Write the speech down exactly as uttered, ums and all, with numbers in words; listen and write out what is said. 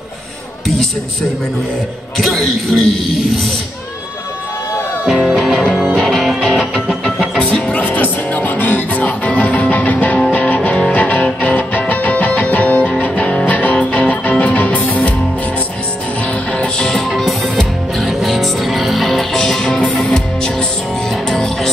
Píseň se jmenuje Kejchlíř. Připravte se na magii, přátelé. Nic nestíháš a nic nemáš. Času je dost.